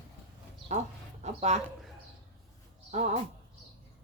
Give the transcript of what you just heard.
เอา เอาปลา เอา เอา